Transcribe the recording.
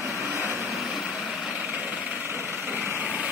(no speech)